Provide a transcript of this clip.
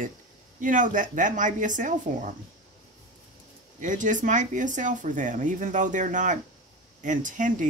You know, that might be a sell for them. It just might be a sell for them, even though they're not intending.